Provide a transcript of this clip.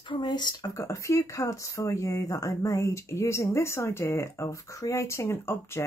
Promised, I've got a few cards for you that I made using this idea of creating an object.